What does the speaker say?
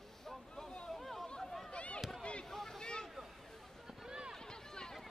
Kom, kom, kom, kom.